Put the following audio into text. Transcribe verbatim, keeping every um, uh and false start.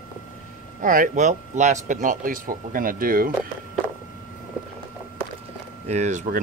All right, well, last but not least, what we're gonna do is we're gonna